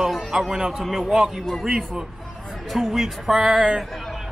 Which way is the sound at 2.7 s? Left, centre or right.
Centre.